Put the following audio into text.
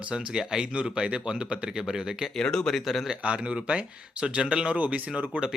ಪರ್ಸನ್ಸ್ಗೆ 500 ರೂಪಾಯಿ ಇದೆ ಒಂದು ಪತ್ರಿಕೆ ಬರೆಯೋದಕ್ಕೆ. ಎರಡೂ ಬರೀತಾರೆ ಅಂದರೆ 600 ರೂಪಾಯಿ. ಸೊ ಜನರಲ್ನವರು, ಒಬಿಸಿನವರು ಕೂಡ.